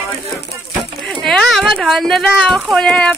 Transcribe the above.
এয়া আমাৰ ধন দাদা সৰে।